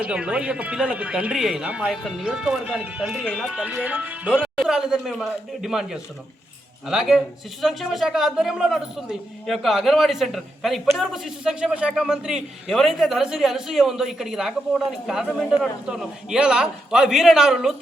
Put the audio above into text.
ఈ యొక్క పిల్లలకు తండ్రి అయినా, మా యొక్క నియోజకవర్గానికి తండ్రి అయినా తల్లి అయినా డోనర్ రాలేదని మేము డిమాండ్ చేస్తున్నాం. అలాగే శిశు సంక్షేమ శాఖ ఆధ్వర్యంలో నడుస్తుంది ఈ యొక్క అంగన్వాడీ సెంటర్. కానీ ఇప్పటివరకు శిశు సంక్షేమ శాఖ మంత్రి ఎవరైతే ధనసరి అనసూయ ఉందో ఇక్కడికి రాకపోవడానికి కారణం ఏంటని అడుగుతున్నాం. ఇలా వీరనారులు.